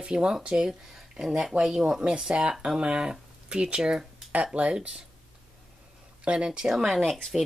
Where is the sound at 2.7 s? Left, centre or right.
Right.